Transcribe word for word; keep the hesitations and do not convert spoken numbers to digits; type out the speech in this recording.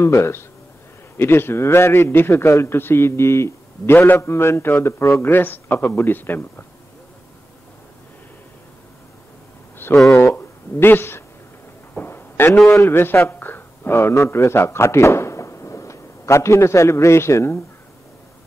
Members, it is very difficult to see the development or the progress of a Buddhist temple. So this annual Vesak, uh, not Vesak, Kathina, Kathina celebration.